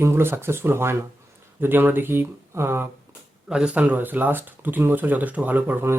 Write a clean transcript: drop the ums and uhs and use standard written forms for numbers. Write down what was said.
টিমগুলো successful হয় না। যদি আমরা দেখি রাজস্থান রয়্যালস লাস্ট 2-3 বছর যথেষ্ট ভালো পারফরমেন্স।